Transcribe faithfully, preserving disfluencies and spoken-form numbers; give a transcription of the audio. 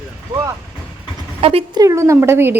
അപ്പോൾ ഇത്രയേ ഉള്ളൂ നമ്മുടെ വീഡിയോ.